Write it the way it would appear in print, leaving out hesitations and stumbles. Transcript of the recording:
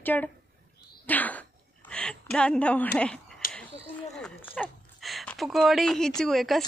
चढ़ दांदा होने पकौड़े खींच हुए कस।